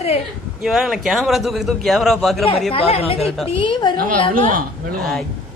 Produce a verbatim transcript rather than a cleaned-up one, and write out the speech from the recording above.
இவன் கேமரா தூக்க தூக்கி கேமரா பாக்குற மாதிரியே பாக்குறான் கரெக்டா. இப்படி வரும். ஆமா, விழுவான் விழுவான்.